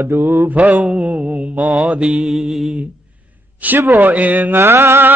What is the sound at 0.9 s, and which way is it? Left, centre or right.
Mantra, right.